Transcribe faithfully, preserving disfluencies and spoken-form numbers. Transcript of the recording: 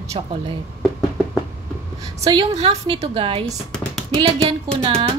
Chocolate. So, yung half nito guys, nilagyan ko ng